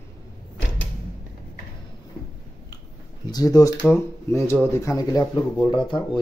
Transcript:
जी दोस्तों, मैं जो दिखाने के लिए आप लोग को बोल रहा था वो।